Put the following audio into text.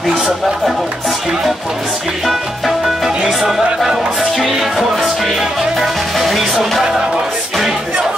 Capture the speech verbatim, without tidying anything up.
Ni som väntar på ett skrik, på ett skrik. Ni som väntar på ett skrik, på ett skrik. Ni som väntar på ett skrik, ni ska.